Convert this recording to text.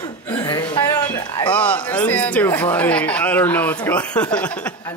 I don't This is too funny. I don't know what's going on.